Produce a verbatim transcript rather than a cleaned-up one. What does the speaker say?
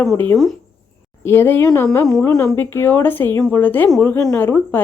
முடியும். எதையும் நம்ம முழு நம்பிக்கையோடு செய்யும் பொழுதே முருகன் அருள்.